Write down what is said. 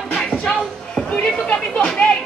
Caixão. Por isso que eu me tornei.